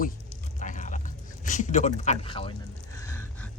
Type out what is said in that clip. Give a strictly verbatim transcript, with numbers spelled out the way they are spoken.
อุ้ย ตายหาละ โดนพันเขาไอ้นั่น